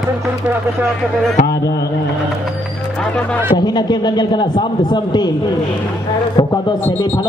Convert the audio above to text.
और कहीं ना कहीं ᱧᱮᱞ ᱠᱟᱱᱟ ᱟᱥᱟᱢ ᱫᱤᱥᱚᱢ टीम ओका दो सेमीफाइनल।